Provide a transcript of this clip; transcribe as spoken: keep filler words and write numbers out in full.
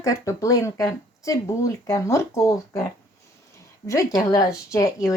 Картоплинка, цибулька, морковка. Витягла ще і.